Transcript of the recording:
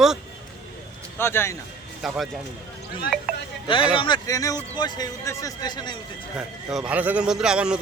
তা জানি না। তারপর জানি না। যাই হোক, আমরা ট্রেনে উঠবো সেই উদ্দেশ্যে স্টেশনে উঠেছি। হ্যাঁ, তো ভালো থাকবেন বন্ধুরা, আবার নতুন।